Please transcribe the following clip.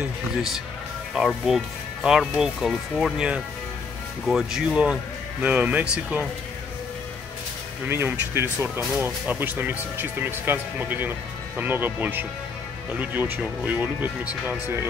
Здесь Арбол, Калифорния, Гуаджило, Нуэво Мексико. Ну, минимум 4 сорта, но обычно чисто мексиканских магазинов намного больше. Люди очень его любят, мексиканцы.